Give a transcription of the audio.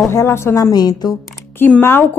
Relacionamento que mal.